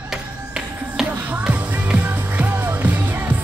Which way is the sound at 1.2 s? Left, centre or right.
Right.